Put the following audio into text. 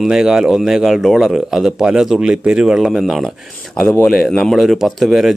1.25 dollar അത് പല തുള്ളി പെരുവെള്ളമെന്നാണ്. അതുപോലെ നമ്മളൊരു 10 പേരെ.